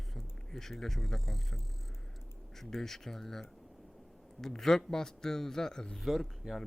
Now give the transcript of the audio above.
Yeşil de şurada kalsın. Şu değişkenler. Bu zerk bastığınızda zerk yani.